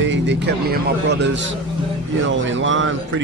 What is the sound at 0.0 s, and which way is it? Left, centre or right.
Speech, right.